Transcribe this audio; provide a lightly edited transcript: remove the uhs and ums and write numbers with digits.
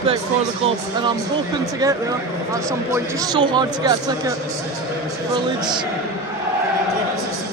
For the club, and I'm hoping to get there at some point. Just so hard to get a ticket for Leeds.